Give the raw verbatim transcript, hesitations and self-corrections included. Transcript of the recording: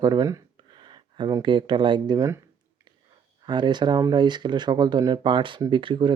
করবেন এবং কি একটা লাইক দিবেন। আর এছাড়া আমরা স্কেলের সকল ধরনের পার্টস বিক্রি করে।